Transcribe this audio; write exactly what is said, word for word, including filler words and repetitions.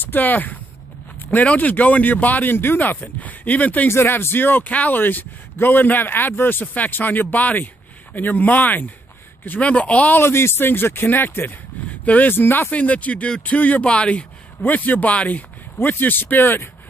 Uh, they don't just go into your body and do nothing. Even things that have zero calories go in and have adverse effects on your body and your mind. Because remember, all of these things are connected. There is nothing that you do to your body, with your body, with your spirit,